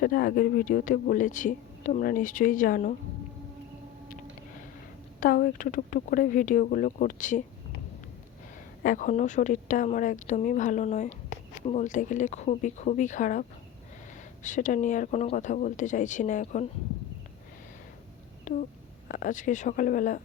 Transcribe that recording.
সেটা আগের ভিডিওতে বলেছি, তোমরা নিশ্চয়ই জানো। তাও একটু টুকটুক করে ভিডিওগুলো করছি। এখনও শরীরটা আমার একদমই ভালো নয়, বলতে গেলে খুবই খুবই খারাপ। সেটা নিয়ে আর কোনো কথা বলতে চাইছি না এখন। তো আজকে সকালবেলা।